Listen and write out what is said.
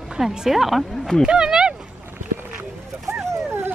Can only see that one. Come on then.